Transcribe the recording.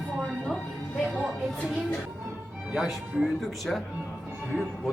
Formlu ve o eteğin Yaş büyüdükçe büyük.